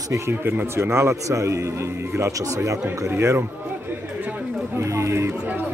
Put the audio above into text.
Internacionalaca i igrača sa jakom karijerom. I